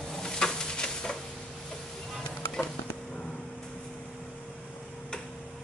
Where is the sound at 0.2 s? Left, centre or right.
Centre.